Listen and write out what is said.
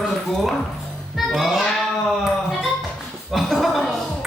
떨어졌고. 와.